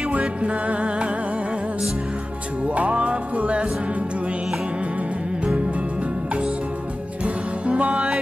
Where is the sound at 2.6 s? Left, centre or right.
Right.